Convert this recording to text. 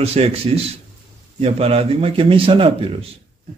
Προσέξεις, για παράδειγμα, και μείνεις ανάπηρος.